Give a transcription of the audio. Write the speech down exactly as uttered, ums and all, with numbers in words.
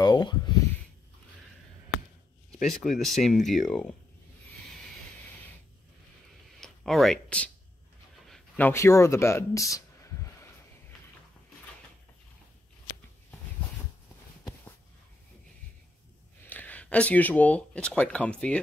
It's basically the same view. Alright. Now here are the beds. As usual, it's quite comfy.